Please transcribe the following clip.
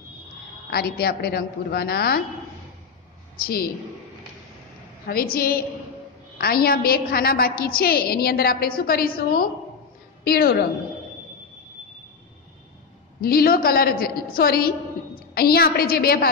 આ રીતે આપણે રંગ પૂરવાના છે. હવે જે અહીંયા બે ખાના બાકી છે એની અંદર આપણે શું કરીશું? પીળો રંગ, લીલો કલર, સોરી, અહીંયા આપણે જે બે